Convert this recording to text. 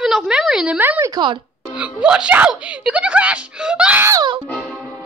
Enough memory in the memory card. Watch out! You're gonna crash! Oh!